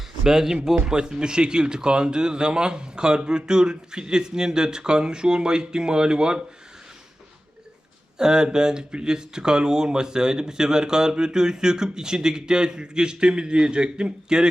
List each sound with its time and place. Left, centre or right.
0.3 s speech: centre
0.9 s speech: right
8.2 s speech: right